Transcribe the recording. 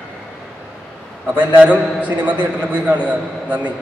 അപ്പോൾ എല്ലാവരും സിനിമ തിയേറ്ററിൽ പോയി കാണുക. നന്ദി.